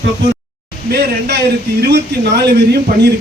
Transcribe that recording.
மே 2024 வரையும் பணி.